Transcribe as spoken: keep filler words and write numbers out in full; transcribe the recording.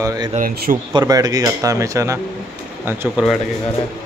और इधर अंशु ऊपर बैठ के खाता है हमेशा ना, अंशु ऊपर बैठ के खा रहा है।